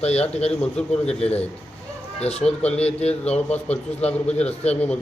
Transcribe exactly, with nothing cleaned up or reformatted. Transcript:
या ठिकाणी मंजूर करून घेतलेले आहेत. यशवंत कॉलनी येथे जवळपास पंचवीस लाख रुपयाचे रस्ते आम्ही मंजूर.